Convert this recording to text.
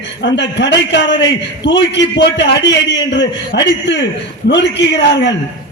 அந்த கடைக்காரரை தூக்கி போட்டு அடி அடி என்று அடித்து நொறுக்குகிறார்கள்.